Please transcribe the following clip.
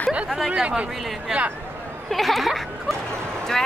I like that one really. Yeah. Do I